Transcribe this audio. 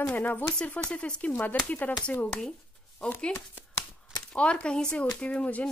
है ना, वो सिर्फ और सिर्फ इसकी मदर की तरफ से होगी, ओके, और कहीं से होती हुई मुझे।